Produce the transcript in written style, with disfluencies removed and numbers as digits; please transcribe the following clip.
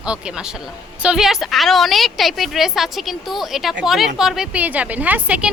ওকে, মাশাআল্লাহ। So viewers, আরো অনেক টাইপের ড্রেস আছে, কিন্তু এটা পরের পর্বে পেয়ে যাবেন। হ্যাঁ, সেকেন্ড।